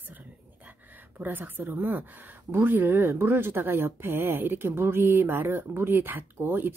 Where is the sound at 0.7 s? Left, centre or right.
Right.